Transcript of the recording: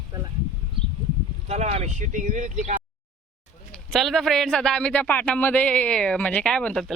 चला, आम्ही शूटिंग विरुद्धली का. चला तर फ्रेंड्स, आता आम्ही त्या पाटामध्ये, म्हणजे काय म्हणतात त्याला?